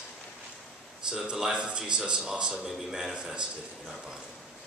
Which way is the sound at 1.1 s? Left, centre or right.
Centre.